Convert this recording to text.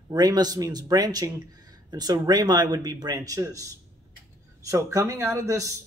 Ramus means branching, and so rami would be branches. So coming out of this